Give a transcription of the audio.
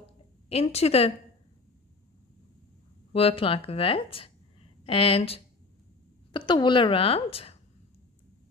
Into the work like that, and put the wool around.